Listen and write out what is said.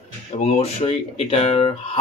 এবং অবশ্যই এটার।